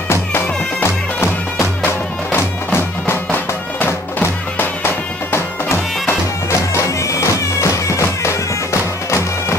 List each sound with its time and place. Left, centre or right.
0.8 s bagpipes: left
1.9 s music: left